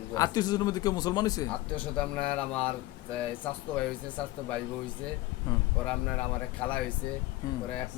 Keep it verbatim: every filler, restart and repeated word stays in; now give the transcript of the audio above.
আত্মীয় স্বজনের মধ্যে কেউ মুসলমান হয়েছে? আত্মীয় সাথে আপনার আমার স্বাস্থ্য ভাই হয়েছে, স্বাস্থ্য ভাই বউ হয়েছে, হুম। পরে আপনার আমার এক খালা হয়েছে, হুম। পরে এক।